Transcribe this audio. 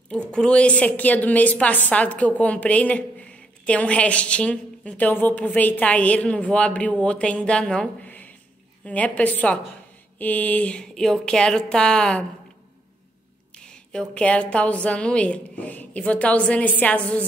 O cru, esse aqui é do mês passado que eu comprei, né? Tem um restinho, então eu vou aproveitar ele, não vou abrir o outro ainda não, né, pessoal? E eu quero tá usando ele. E vou tá usando esse azul.